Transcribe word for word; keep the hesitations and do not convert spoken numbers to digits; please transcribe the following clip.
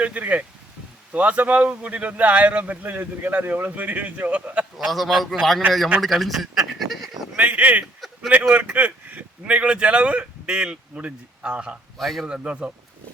வச்சிருக்கேன். தோசமாவும் கூட்டிட்டு வந்து ஆயிரம் ரூபாய் பெட்ரோல் வச்சிருக்கேன். அது எவ்வளவு பெரிய விஷயம். தோசை மாவுக்கு வாங்கின அமௌண்ட் கழிஞ்சு. இன்னைக்கு இன்னைக்கு ஒர்க்கு, இன்னைக்குள்ள செலவு டீல் முடிஞ்சு. ஆஹா, பயங்கர சந்தோஷம்.